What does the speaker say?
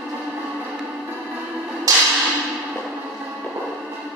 (no speech)